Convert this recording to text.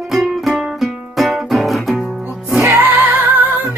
Well, tell